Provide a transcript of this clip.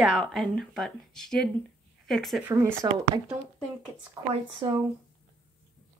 Out, but she did fix it for me, so I don't think it's quite so.